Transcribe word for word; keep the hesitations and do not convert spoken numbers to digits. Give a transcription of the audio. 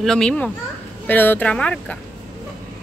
Lo mismo, pero de otra marca.